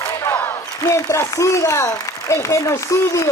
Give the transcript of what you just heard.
Mientras siga el genocidio.